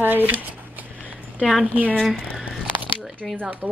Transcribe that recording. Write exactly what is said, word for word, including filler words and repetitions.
Down here so that drains out the